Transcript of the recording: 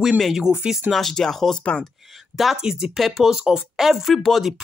Women, you go fit snatch their husband. That is the purpose of everybody.